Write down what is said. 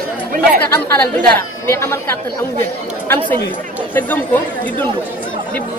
Parce que am alal du dara, mais amal kàttan, am wér, am sëñ bi te gëm ko di dund di.